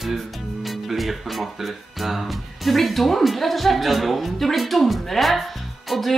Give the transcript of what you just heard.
Du blir på en måte litt Du blir dum, rett og slett. Du blir dum. Du blir dummere, og du